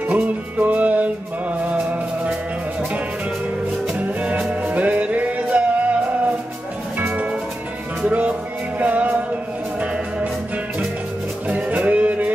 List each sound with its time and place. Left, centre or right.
0.0 s music: right
4.0 s music: right
7.0 s music: right
11.4 s music: right